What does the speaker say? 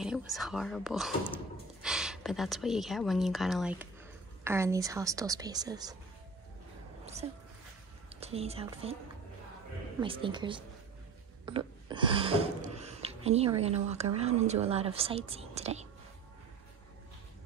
It was horrible. But that's what you get when you kind of like are in these hostel spaces. So, today's outfit, my sneakers. And yeah, we're gonna walk around and do a lot of sightseeing today.